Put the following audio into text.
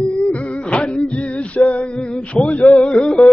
한기생 소여.